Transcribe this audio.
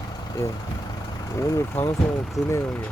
예. 오늘 방송은 그 내용이에요.